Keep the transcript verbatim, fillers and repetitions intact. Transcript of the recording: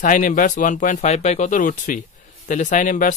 Sine inverse one point five by কত? Root three. তাহলে sign inverse.